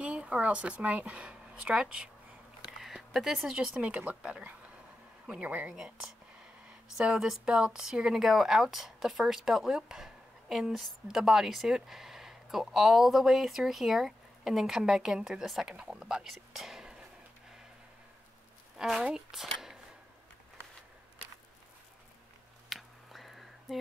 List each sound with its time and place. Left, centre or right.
0.0 s speech: centre
2.6 s a sound: centre
3.5 s speech: centre
7.0 s speech: centre
18.8 s speech: centre
22.7 s finger snapping: centre